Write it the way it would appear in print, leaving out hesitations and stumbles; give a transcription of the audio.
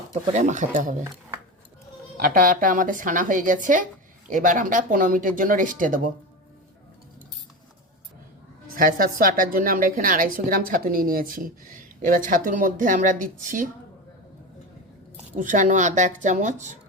তো করে মাখাতে হবে। আটা আমাদের ছানা হয়ে গেছে। এবার আমরা 15 মিনিটের জন্য রেস্টে দেবো। 750 আটার জন্য আমরা এখানে 250 গ্রাম ছাতু নিয়ে নিয়েছি। এবার ছাতুর মধ্যে আমরা দিচ্ছি কুচানো আদা 1 চামচ,